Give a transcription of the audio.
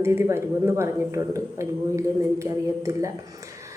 തീയതി വരുമെന്ന് പറഞ്ഞിട്ടുണ്ട്. വരുമോ ഇല്ലയെന്ന് എനിക്കറിയത്തില്ല.